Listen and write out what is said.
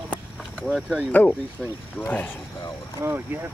Well, I tell you, these things draw some power. Oh, yeah.